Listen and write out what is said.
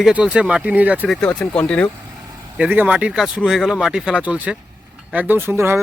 এদিকে চলছে, মাটি নিয়ে যাচ্ছে, দেখতে পাচ্ছেন কন্টিনিউ। এদিকে মাটির কাজ শুরু হয়ে গেল, মাটি ফেলা চলছে একদম সুন্দরভাবে।